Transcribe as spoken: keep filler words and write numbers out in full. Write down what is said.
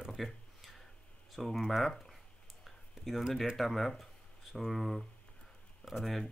Okay, so map, இது வந்து data map. So அதை.